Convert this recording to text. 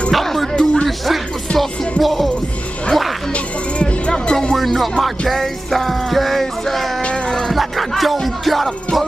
I'ma do this shit for Sauce Walls. Why? Throwing up my gang sign. Gang sign. Like I don't got a fuck.